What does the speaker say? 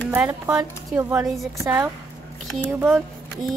Metapod, Giovanni's Exile, Cubone,